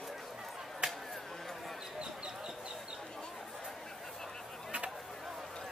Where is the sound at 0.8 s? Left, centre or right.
Right.